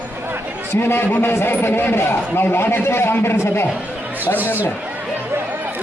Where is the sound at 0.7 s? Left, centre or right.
Left.